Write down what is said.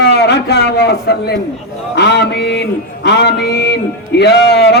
বারাকা ওয়া সাল্লিম। আমিন আমিন ইয়া।